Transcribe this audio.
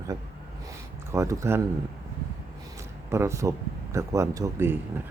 ครับ ขอให้ทุกท่าน ประสบแต่ความโชคดีนะครับ